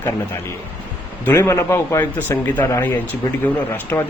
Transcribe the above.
करण्यात आली आहे. धुळे मनपा उपायुक्त संगीता ढाणे यांची भेट घेऊन राष्ट्रवादी.